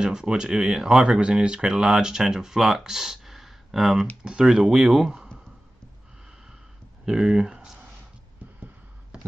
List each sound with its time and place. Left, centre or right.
0.0 s speech: centre
7.1 s speech: centre
8.4 s a sound: right